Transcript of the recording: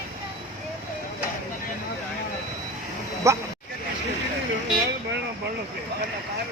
2 బండ్లు వస్తాయి.